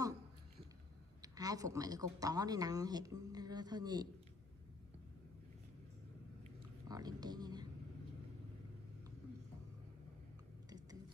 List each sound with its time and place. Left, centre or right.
1.2 s a woman's voice: centre
6.9 s speech: centre